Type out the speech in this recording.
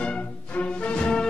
(no speech)